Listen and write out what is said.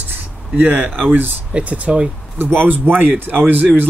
Yeah, I was... It's a toy. I was wired. It was.